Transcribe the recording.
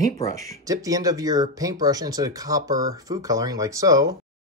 Paintbrush. Dip the end of your paintbrush into the copper food coloring like so.